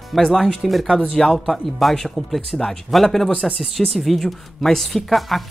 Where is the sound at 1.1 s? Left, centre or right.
Centre.